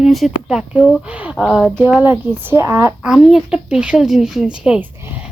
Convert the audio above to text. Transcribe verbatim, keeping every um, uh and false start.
এনেছে, তো তাকেও দেওয়া লাগিয়েছে। আর আমি একটা স্পেশাল জিনিস এনেছি গাইস।